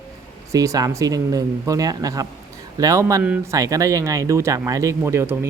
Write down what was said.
C3 C11 พวกเนี้ยนะครับ แล้วมันใส่กันได้ยังไงดูจากหมายเลขโมเดลตรงนี้